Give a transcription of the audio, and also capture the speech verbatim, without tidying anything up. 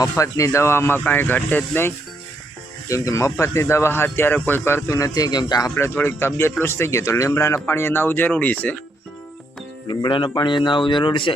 મફતની દવામાં કાંઈ ઘટે જ નહીં, કેમ કે મફતની દવા અત્યારે કોઈ કરતું નથી. કેમ કે આપણે થોડીક તબિયત લૂઝ થઈ ગઈ તો લીમડાના પાણીએ નાવું જરૂરી છે, લીમડાના પાણીએ નાવું જરૂરી છે.